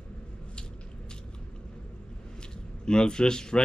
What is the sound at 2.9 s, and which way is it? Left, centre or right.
Speech, left.